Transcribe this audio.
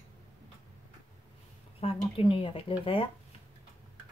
On va continuer avec le vert.